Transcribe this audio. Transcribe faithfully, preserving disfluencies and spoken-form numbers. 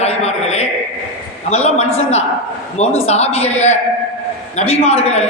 தாய்மார்களே, நம்மெல்லாம் மனுஷன்தான். நம்ம ஒன்றும் சஹாபிகள் அல்ல, நபிமார்கள் அல்ல.